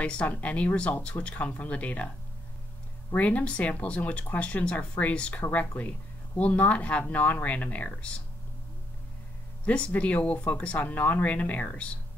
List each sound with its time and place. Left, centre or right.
0.0 s speech: centre
3.2 s speech: centre
9.7 s speech: centre